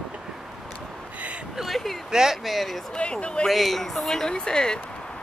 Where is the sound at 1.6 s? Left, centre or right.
Centre.